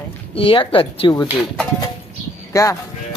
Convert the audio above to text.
એ એક જ થયું બધું કા.